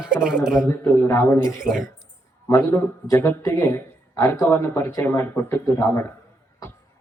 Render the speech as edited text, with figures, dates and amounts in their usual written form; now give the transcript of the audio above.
ಶಾಸ್ತ್ರವನ್ನು ಬರೆದಿದ್ದು ರಾವಣೇಶ್ವರ. ಮೊದಲು ಜಗತ್ತಿಗೆ ಅರ್ಕವನ್ನು ಪರಿಚಯ ಮಾಡಿಕೊಟ್ಟದ್ದು ರಾವಣ.